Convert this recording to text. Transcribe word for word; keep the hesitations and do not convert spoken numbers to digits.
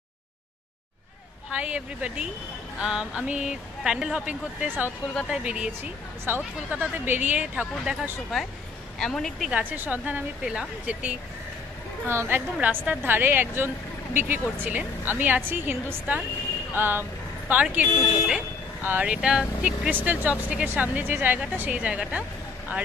Hi everybody, আমি pandal hopping করতে south কলকাতায় বেরিয়েছি। সাউথ কলকাতাতে বেরিয়ে ঠাকুর দেখার সময় এমন একটি গাছের সন্ধান আমি পেলাম, যেটি একদম রাস্তার ধারে একজন বিক্রি করছিলেন। আমি আছি হিন্দুস্তান পার্কের পুজোতে, আর এটা ঠিক ক্রিস্টাল চপস্টিকের সামনে যে জায়গাটা, সেই জায়গাটা। আর